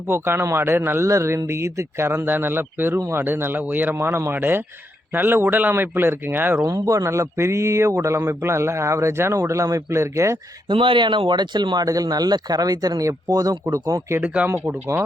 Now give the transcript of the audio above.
போக்கான மாடு, நல்ல 2 ஈத்து கறந்த நல்ல பெருமாடு, நல்ல உயரமான மாடு, நல்ல உடல் அமைப்பில் இருக்குங்க. ரொம்ப நல்ல பெரிய உடல் அமைப்புலாம் இல்லை, ஆவரேஜான உடல் அமைப்பில் இருக்குது. இது மாதிரியான உடைச்சல் மாடுகள் நல்ல கறவைத்திறன் எப்போதும் கொடுக்கும், கெடுக்காமல் கொடுக்கும்.